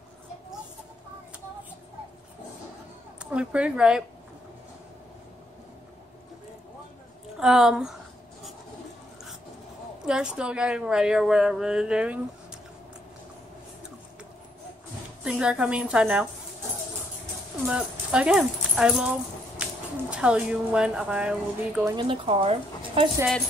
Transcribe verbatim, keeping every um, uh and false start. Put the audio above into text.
It's pretty great. Um, they're still getting ready or whatever they're doing. Things are coming inside now. But again, I will tell you when I will be going in the car. I said.